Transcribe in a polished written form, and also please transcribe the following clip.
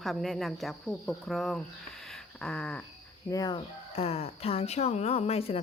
คำแนะนำจากผู้ปกครอง แนวทางช่องเนาะไม่สนับ